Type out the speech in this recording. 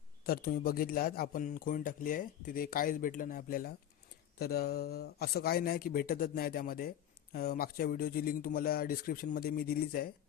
तर तुम्ही बघितलात, आपण खोडून टाकली आहे, तिथे काहीच भेटलं नाही आपल्याला. तर असं काही नाही की भेटतच नाही त्यामध्ये. मागच्या व्हिडिओची लिंक तुम्हाला डिस्क्रिप्शनमध्ये मी दिलीच आहे.